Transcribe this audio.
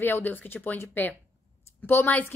É o Deus que te põe de pé. Por mais que